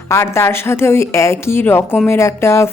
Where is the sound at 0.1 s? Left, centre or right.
Left.